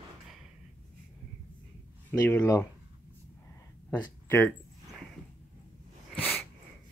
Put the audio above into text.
Leave it alone. That's dirt.